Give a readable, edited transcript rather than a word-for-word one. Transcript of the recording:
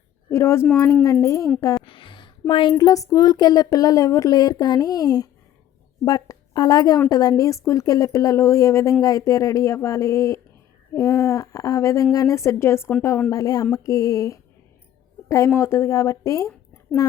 ఈరోజు మార్నింగ్ అండి. ఇంకా మా ఇంట్లో స్కూల్కి వెళ్ళే పిల్లలు ఎవరు లేరు కానీ బట్ అలాగే ఉంటుందండి. స్కూల్కి వెళ్ళే పిల్లలు ఏ విధంగా అయితే రెడీ అవ్వాలి ఆ విధంగానే సెట్ చేసుకుంటూ ఉండాలి. అమ్మకి టైం అవుతుంది కాబట్టి. నా.